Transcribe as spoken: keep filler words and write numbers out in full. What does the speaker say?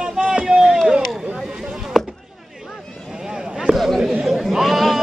Mayo!